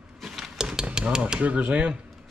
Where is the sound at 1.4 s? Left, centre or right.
Right.